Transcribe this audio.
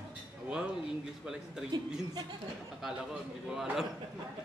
Wow, English pala yung string beans. Akala ko, hindi ko alam.